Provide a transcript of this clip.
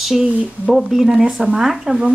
Bobina nessa máquina, vamos.